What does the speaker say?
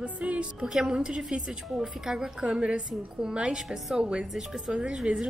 Vocês. Porque é muito difícil, tipo, ficar com a câmera, assim, com mais pessoas. As pessoas às vezes